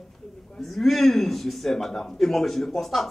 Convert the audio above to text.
Oui, je sais, madame. Et moi, mais je le constate.